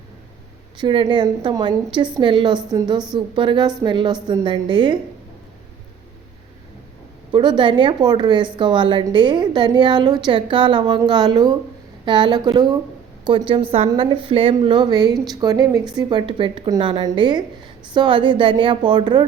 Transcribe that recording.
చూడండి ఎంత మంచి స్మెల్ వస్తుందో, సూపర్గా స్మెల్ వస్తుందండి. ఇప్పుడు ధనియా పౌడర్ వేసుకోవాలండి. ధనియాలు, చెక్క, లవంగాలు, యాలకులు కొంచెం సన్నని ఫ్లేమ్లో వేయించుకొని మిక్సీ పట్టి పెట్టుకున్నానండి. సో అది ధనియా పౌడరు.